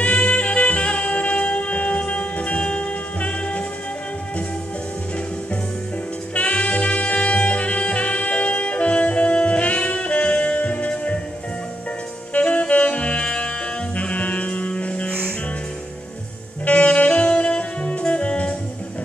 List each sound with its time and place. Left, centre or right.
0.0 s music: left
6.3 s saxophone: left
12.4 s saxophone: left
13.9 s music: left
16.6 s saxophone: left